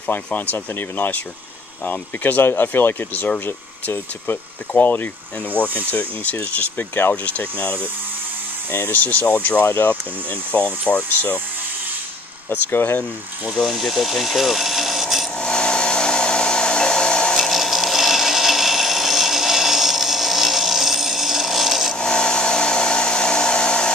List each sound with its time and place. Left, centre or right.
0.7 s speech: left
2.4 s speech: left
4.7 s speech: left
5.9 s speech: left
6.8 s speech: left
7.2 s speech: left
8.9 s speech: left
10.5 s speech: left
12.4 s speech: left
13.7 s speech: centre
15.3 s a sound: left
17.4 s wood: centre
21.9 s a sound: centre